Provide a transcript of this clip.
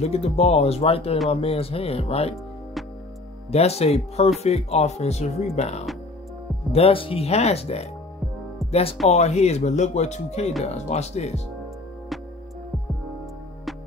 Look at the ball. It's right there in my man's hand, right? That's a perfect offensive rebound. He has that. That's all his, but look what 2K does. Watch this.